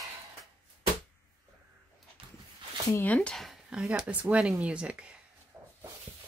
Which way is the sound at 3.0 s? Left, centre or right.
Centre.